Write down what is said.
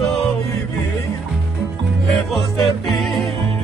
Vivir lejos de ti.